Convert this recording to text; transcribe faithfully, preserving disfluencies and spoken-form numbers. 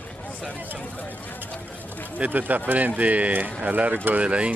Esto está frente al arco de la India.